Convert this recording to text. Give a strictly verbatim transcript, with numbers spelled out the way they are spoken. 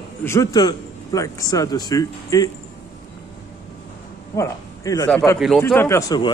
Je te plaque ça dessus et voilà. Et là, tu Ça n'a pas pris longtemps. T'apercevois.